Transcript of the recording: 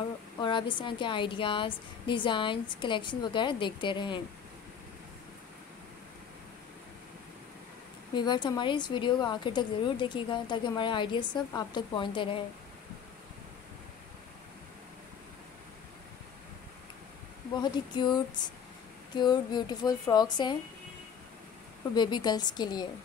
और आप इस तरह के ideas, designs, collection वगैरह देखते रहें। व्यूअर्स, हमारी इस वीडियो को आखिर तक ज़रूर देखिएगा ताकि हमारे आइडियाज़ सब आप तक पहुंचते रहें। बहुत ही cute cute beautiful frocks हैं और बेबी गर्ल्स के लिए।